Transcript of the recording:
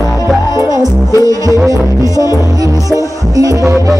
Ganas de ver tu sonrisa y de ver.